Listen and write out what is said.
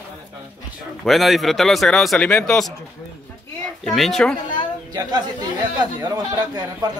Bueno, a disfrutar los sagrados alimentos. ¿Y Mincho? Ya casi, tío, ya casi. Ahora voy a esperar que reparta.